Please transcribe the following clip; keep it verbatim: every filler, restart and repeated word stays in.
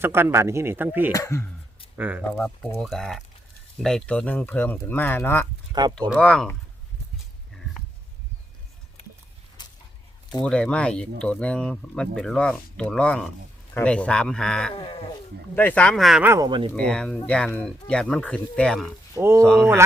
สังก้อนบาทนี่นี่ทั้งพี่อ่า เพราะว่าปูกะได้ตัวหนึ่งเพิ่มขึ้นมาเนาะ ครับ ตัวร่อง ปูได้มาอีกตัวหนึ่งมันเป็นร่องตัวร่อง ครับ ได้สามหา ได้สามหามาบอกมันนี่ปู แม่นย่านย่านมันขึ้นแต้ม โอ้ สองหา